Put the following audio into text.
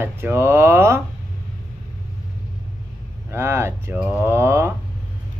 Rajo. Rajo.